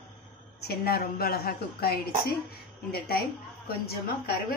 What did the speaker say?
சென்னா ரொம்ப அழகாக குக் ஆயிடுச்சு. இந்த டைம் கொஞ்சமாக கருவேப்பிலை.